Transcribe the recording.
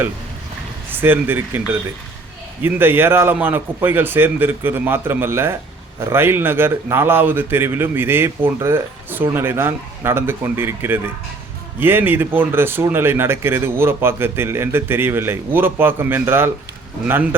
சேர்ந்திருக்கின்றது. இந்த ஏராளமான குப்பைகள் சேர்ந்திருக்கிறது மாத்திரமல்ல, ரயில் நகர் 4வது தெருவிலும் இதே போன்ற சூழ்நிலை தான் நடந்து கொண்டிருக்கிறது. ஏன் இது போன்ற சூழ்நிலை நடக்கிறது ஊரப்பாக்கத்தில் என்று தெரியவில்லை. ஊரப்பாக்கம் என்றால் நன்றாக.